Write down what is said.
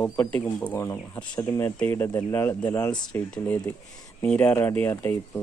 Property Kumbakonam, Harshad മേത്തയുടെ Dalal സ്ട്രീറ്റിലേത്, നീരാ Radia type.